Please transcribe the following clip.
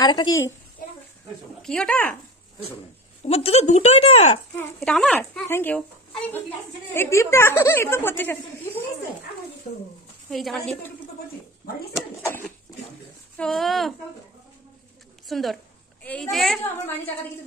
আর একটা কি? কি ওটা? তোমার তো দুটো। এটা এটা আমার। Thank you. এই গিফটটা এটা তো পড়তে, এই যে আমার গিফট। ও সুন্দর। এই যে।